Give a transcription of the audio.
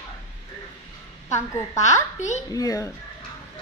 Pangku papi? Iya.